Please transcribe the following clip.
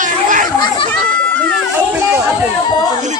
Apil po.